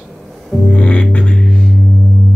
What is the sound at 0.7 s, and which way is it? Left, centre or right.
Music, left.